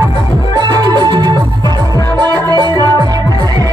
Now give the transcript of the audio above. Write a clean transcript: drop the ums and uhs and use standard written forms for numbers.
करूँगा मैं तेरा।